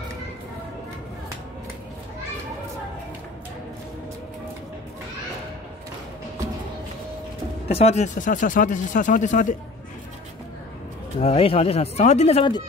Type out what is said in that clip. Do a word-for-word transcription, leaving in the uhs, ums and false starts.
समाते समाते समाते समाते है, समाते समातिने समाते।